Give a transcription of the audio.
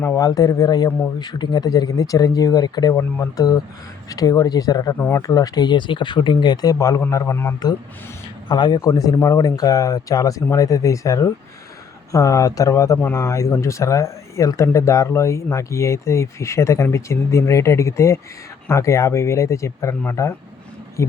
Waltair Veeraiah movie shooting అయితే జరిగింది. చిరంజీవి గారు ఇక్కడే 1 మంత్ స్టే కూడా చేశారట. హోటల్లో స్టే చేసి ఇక్కడ షూటింగ్ అయితే పాల్గొన్నారు 1 మంత్. అలాగే కొన్ని సినిమాలు కూడా ఇంకా చాలా సినిమాలు అయితే తీశారు. తర్వాత మన ఇది కొంచెం చూసారా, వెళ్తుంటే దారిలో నాకు ఈ ఫిష్ అయితే కనిపించింది. దీని రేట్ అడిగితే నాకు 50,000 అయితే చెప్పారనమాట. ఈ.